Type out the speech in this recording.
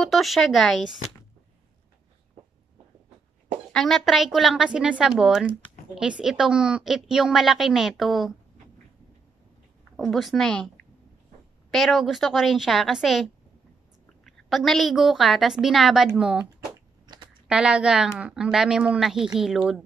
Ito siya, guys. Ang na-try ko lang kasi na sabon is yung malaki nito. Ubos na eh. Pero gusto ko rin siya kasi pag naligo ka, tas binabad mo, talagang ang dami mong nahihilod.